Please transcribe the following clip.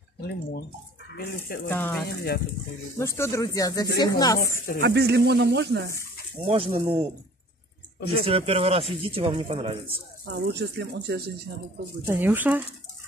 Лимон. Тебе Так. нельзя тут. Ну что, друзья, за всех нас. А без лимона можно? Можно, ну, если вы первый раз едите, вам не понравится. А лучше с лимоном. Сейчас женщина попробует. Танюша.